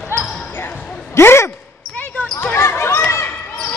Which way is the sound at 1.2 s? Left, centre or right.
Left.